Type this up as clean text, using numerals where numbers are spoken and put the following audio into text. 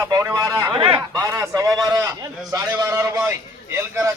11.75, 12, 12.25, 12.5 रुपये. एल करा.